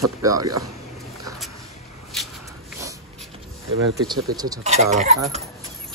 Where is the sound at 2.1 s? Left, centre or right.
Centre.